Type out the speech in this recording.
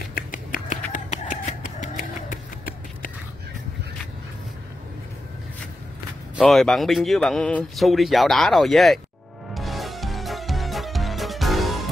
Rồi bạn Binh với bạn Su đi dạo đã rồi về.